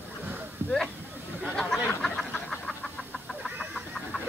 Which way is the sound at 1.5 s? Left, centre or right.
Centre.